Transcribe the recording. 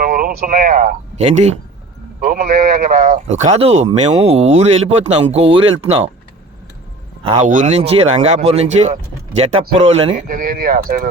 Rooms ఉన్నాయా? ఏంటి? Room లేవే అక్కడ. కాదు, మేము ఊరు వెళ్ళిపోతున్నాం, ఇంకో ఊరు వెళ్తున్నాం. ఆ ఊరు నుంచి రంగాపూర్ నుంచి జటప్రోల్ అని. ఏరియా.